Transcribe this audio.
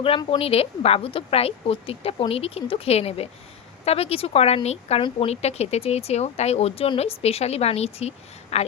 গ্রাম পনিরে বাবু তো প্রায় প্রত্যেকটা পনিরই কিন্তু খেয়ে নেবে। তবে কিছু করার নেই, কারণ পনিরটা খেতে চেয়েছেও, তাই ওর জন্যই স্পেশালি বানিয়েছি। আর